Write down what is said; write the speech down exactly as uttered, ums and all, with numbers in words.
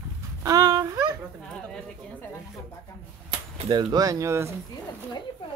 Ajá. A ver, ¿de quién serán esas vacas? Del dueño de eso. Sí, del dueño, pero.